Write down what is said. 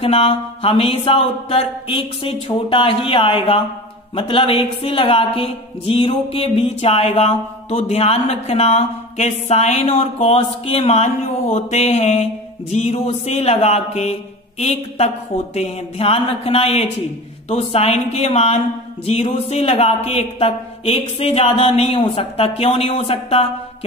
रखना हमेशा उत्तर 1 से छोटा ही आएगा, मतलब 1 से लगा के 0 के बीच आएगा। तो ध्यान रखना कि साइन और कॉस के मान जो होते हैं 0 से लगा के 1 तक होते हैं, ध्यान रखना ये चीज। तो साइन के मान 0 से लगा के 1 तक, 1 से ज्यादा नहीं हो सकता। क्यों नहीं हो सकता?